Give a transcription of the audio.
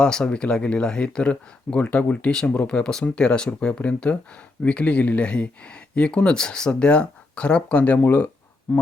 असा विकला गेलेला आहे. तर गोलटा गुलटी 100 रुपयापासून 1300 रुपयापर्यंत विकली गेलेली आहे. एकूणच सध्या खराब कांद्यामुळं.